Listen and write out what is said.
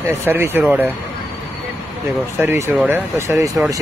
ये service road है, देखो सर्विस रोड है, तो सर्विस रोड से।